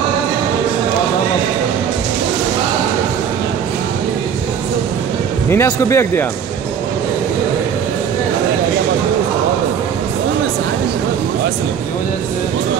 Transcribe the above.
Neskubėk, Diana.